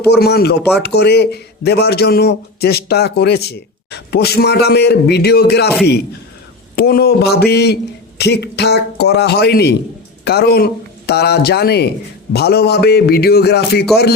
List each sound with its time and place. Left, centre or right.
0.1 s a man's voice: left